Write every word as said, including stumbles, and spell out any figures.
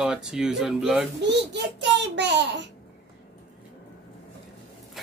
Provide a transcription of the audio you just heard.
Watch Yuzon Vlog. Big table.